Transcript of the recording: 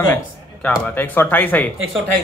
क्या बात है, 128 है ये। 128।